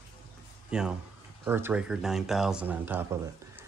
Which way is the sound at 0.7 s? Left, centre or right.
Centre.